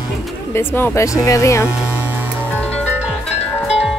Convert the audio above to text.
Bisma operation कर रही हैं आप?